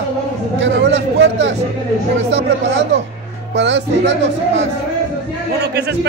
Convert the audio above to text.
Que me abrió las puertas, que me está preparando para estos retos y más. Bueno, ¿qué se espera?